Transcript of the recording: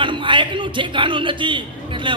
પણ માયકનું ઠેકાણું નથી એટલે.